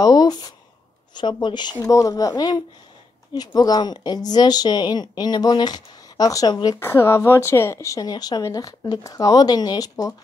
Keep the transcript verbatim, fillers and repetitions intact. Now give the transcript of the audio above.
לעוף, אפשר פה לשבור דברים. יש פה גם את זה שהנה, בואו נלך עכשיו לקרבות, ש... שאני עכשיו אלך לקרבות, הנה יש פה.